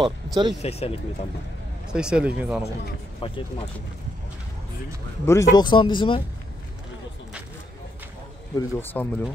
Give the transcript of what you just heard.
Bor. Nechalik? 80lik metan bor. 80lik metani bor. Paket mashina. 190 deysizmi? 190 million.